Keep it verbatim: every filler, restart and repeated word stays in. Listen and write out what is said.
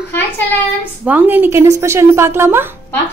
Hi செல்லம்ஸ், வாங்க இன்னைக்கு என்ன ஸ்பெஷல்னு பார்க்கலாமா?